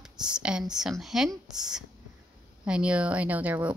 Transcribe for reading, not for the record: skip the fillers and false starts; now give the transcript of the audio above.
And some hints. I know there will